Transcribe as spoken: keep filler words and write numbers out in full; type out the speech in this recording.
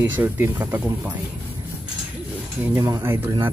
Sir Team Katagumpay. Yun yung mga idol natin.